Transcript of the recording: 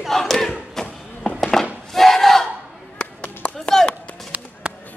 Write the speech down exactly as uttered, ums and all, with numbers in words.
Selesai.